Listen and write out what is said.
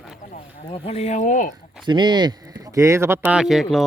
บ่พอแล้ว สิมีเก๋สพัตตาเคกโล